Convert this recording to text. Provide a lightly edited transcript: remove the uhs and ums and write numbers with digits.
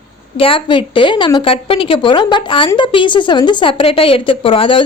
Gap விட்டு நம்ம cut பண்ணிக்க போகிறோம். பட் அந்த பீசஸை வந்து செப்பரேட்டாக எடுத்துக்க போகிறோம். அதாவது